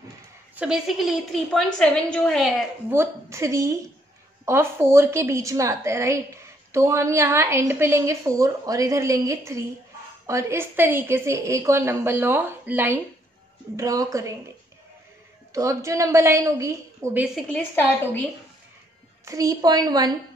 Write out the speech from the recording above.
So basically 3.7 जो है वो 3 और 4 के बीच में आता है, राइट। तो हम यहाँ एंड पे लेंगे 4 और इधर लेंगे 3 और इस तरीके से एक और number line draw करेंगे। तो अब जो नंबर लाइन होगी वो बेसिकली स्टार्ट होगी 3.1।